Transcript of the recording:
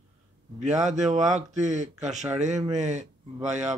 بیا دے واک تی کشڑے میں۔